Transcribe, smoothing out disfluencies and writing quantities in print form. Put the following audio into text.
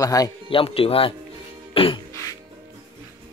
Là hay, giá 1,2 triệu.